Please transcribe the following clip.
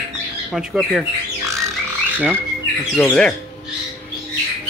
Why don't you go up here? No? Why don't you go over there?